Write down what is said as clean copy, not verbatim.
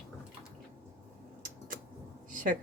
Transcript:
Şaka.